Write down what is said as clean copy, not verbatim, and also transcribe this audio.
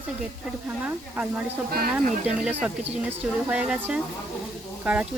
Gate ফেট ভাঙা, আলমারি সব ভাঙা, মিড ডে মিলের সব কিছু জিনিস চুরি হয়ে গেছে। কারা চুরি।